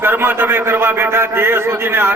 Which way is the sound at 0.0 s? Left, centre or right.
Right.